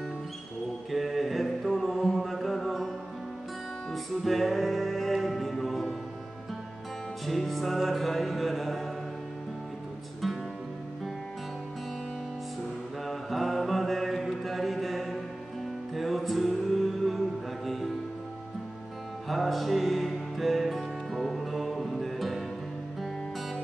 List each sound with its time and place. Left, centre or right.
0.9 s music: centre
3.9 s music: centre
7.2 s music: centre
10.2 s music: centre
13.0 s mantra: centre
14.4 s a sound: centre
15.9 s music: centre
19.2 s music: centre